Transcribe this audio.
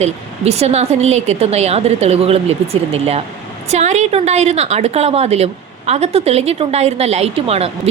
വിശ്വനാഥനിലേക്ക് എത്തുന്ന യാതൊരു തെളിവുകളും ലഭിച്ചിരുന്നില്ല. ചാരിയിട്ടുണ്ടായിരുന്ന അടുക്കളവാതിലും അകത്ത് തെളിഞ്ഞിട്ടുണ്ടായിരുന്ന ലൈറ്റുമാണ്.